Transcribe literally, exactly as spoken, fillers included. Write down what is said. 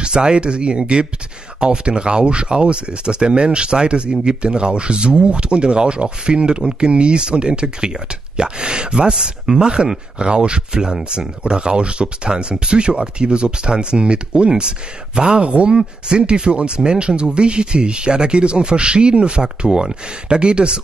Seit es ihn gibt, auf den Rausch aus ist, dass der Mensch, seit es ihn gibt, den Rausch sucht und den Rausch auch findet und genießt und integriert. Ja, was machen Rauschpflanzen oder Rauschsubstanzen, psychoaktive Substanzen mit uns? Warum sind die für uns Menschen so wichtig? Ja, da geht es um verschiedene Faktoren. Da geht es